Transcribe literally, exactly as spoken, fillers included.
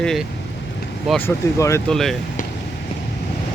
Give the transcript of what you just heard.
বসতি গড়ে তোলে।